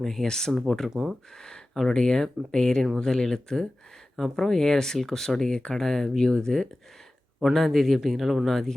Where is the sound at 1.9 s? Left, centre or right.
Centre.